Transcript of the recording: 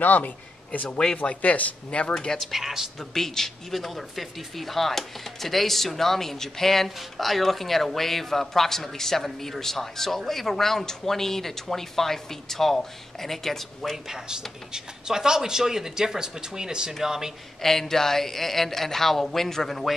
Tsunami is a wave like this never gets past the beach, even though they're 50 feet high. Today's tsunami in Japan, you're looking at a wave approximately 7 meters high. So a wave around 20 to 25 feet tall, and it gets way past the beach. So I thought we'd show you the difference between a tsunami and how a wind-driven wave.